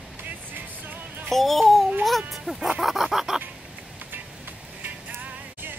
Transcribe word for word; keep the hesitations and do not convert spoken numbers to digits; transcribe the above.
Oh, what?